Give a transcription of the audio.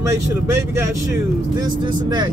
Make sure the baby got shoes, this, this, and that.